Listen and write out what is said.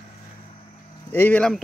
এই বেলাম।